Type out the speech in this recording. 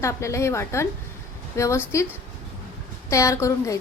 आपल्याला हे वाटण व्यवस्थित तयार करून घ्यायचं.